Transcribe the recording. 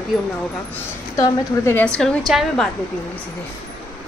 भी होना होगा। तो अब मैं थोड़ी देर रेस्ट करूँगी, चाय मैं बाद में पीऊँगी सीधे।